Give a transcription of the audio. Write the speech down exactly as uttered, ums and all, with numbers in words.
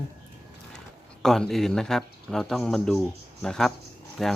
ก่อนอื่นนะครับ เราต้องมาดูนะครับ